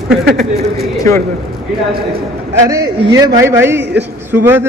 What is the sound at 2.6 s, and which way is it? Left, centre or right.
A man's voice, centre.